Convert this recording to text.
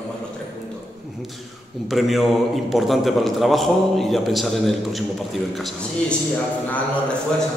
Los tres puntos. Un premio importante para el trabajo y ya pensar en el próximo partido en casa, ¿no? Sí, al final nos refuerza.